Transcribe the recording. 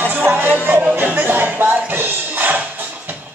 2 and 4, like this.